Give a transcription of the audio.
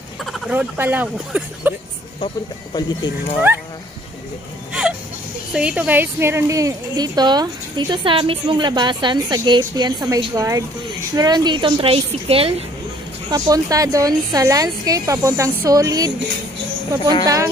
Road pala. Papunta, palitin mo. So ito guys, meron din dito sa mismong labasan, sa gate yan, sa may guard. Meron dito tricycle. Papunta doon sa landscape, papuntang solid, papuntang